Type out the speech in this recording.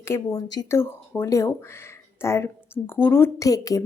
বঞ্চিত হলেও তার গুরুর থেকে।